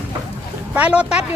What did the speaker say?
ไปโลตัส